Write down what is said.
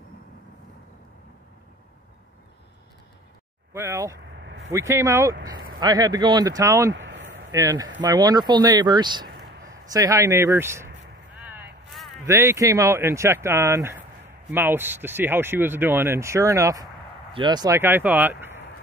Well, we came out, I had to go into town, and my wonderful neighbors, say hi neighbors. Hi. They came out and checked on Mouse to see how she was doing, and sure enough, just like I thought,